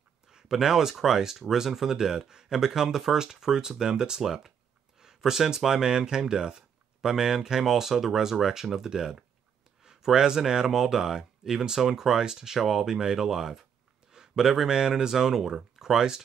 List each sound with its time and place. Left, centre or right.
0.3 s speech: centre
14.1 s a sound: centre
14.4 s speech: centre
14.7 s speech: centre